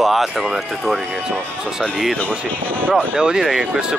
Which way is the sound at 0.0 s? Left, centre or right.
Centre.